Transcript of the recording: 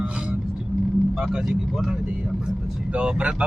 બાકાજી બોલાવી દઈએ આપણે પછી. તો ભરત.